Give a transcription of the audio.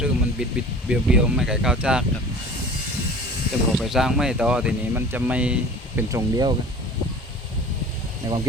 ซึ่งมันบิดบิดเบียวเบียวไม่ไก่ข้าวจากครับ แต่พอไปสร้างไม่ต่อทีนี้มันจะไม่เป็นทรงเดียวกัน ในความคิด